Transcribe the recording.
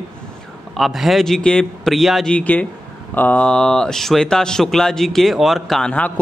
अभय जी के, प्रिया जी के, श्वेता शुक्ला जी के और कान्हा।